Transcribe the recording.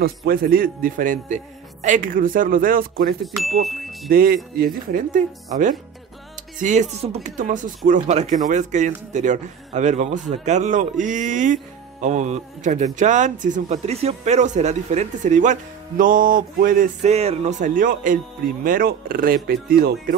Nos puede salir diferente. Hay que cruzar los dedos con este tipo de... Y es diferente, a ver. Sí, este es un poquito más oscuro para que no veas que hay en su interior. A ver, vamos a sacarlo y... Vamos, chan, chan, chan. Sí es un Patricio, pero será diferente, será igual. No puede ser, no salió el primero repetido. Creo